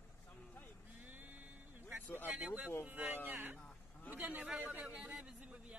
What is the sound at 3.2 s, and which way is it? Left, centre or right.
A man's voice, right.